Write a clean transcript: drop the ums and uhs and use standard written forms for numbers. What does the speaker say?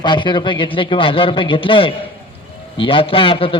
500 रुपये घेतले किंवा 1000 रुपये घेतले, याचा अर्थ.